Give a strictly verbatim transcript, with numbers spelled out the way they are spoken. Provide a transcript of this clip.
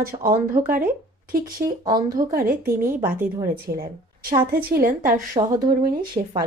অন্ধকারে, ঠিক সেই অন্ধকারে তিনিই বাতি ধরেছিলেন। সাথে ছিলেন তার সহধর্মিণী শেফালি।